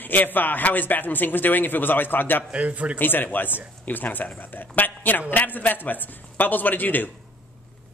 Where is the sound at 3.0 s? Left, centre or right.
Left.